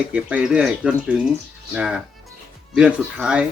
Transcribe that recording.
เก็บไปเรื่อยจนถึงนะ เดือนสุดท้าย